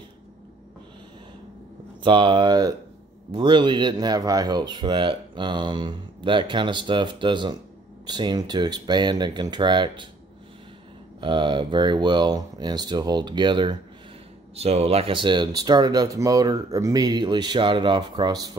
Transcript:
Thought, really didn't have high hopes for that. That kind of stuff doesn't seem to expand and contract very well and still hold together. So, like I said, started up the motor, immediately shot it off across the